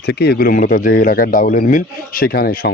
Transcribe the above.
থেকে এগুলো মূলত যে এলাকার ডাউলের মিল সেখানে।